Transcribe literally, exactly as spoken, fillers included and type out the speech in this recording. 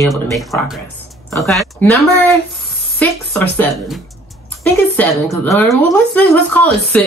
Able to make progress. Okay. Number six or seven. I think it's seven, because well, let's let's call it six.